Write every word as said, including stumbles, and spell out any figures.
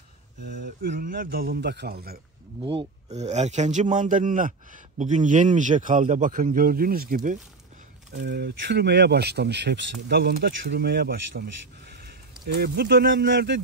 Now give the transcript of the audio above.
E, ürünler dalında kaldı. Bu e, erkenci mandalina bugün yenmeyecek halde bakın gördüğünüz gibi e, çürümeye başlamış hepsi. Dalında çürümeye başlamış. E, bu dönemlerde